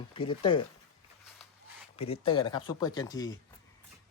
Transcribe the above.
Predator Predator นะครับ Super GT.